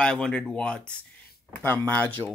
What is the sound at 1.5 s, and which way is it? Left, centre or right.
Speech, left.